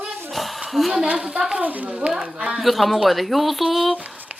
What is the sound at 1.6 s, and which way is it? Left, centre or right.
Speech, right.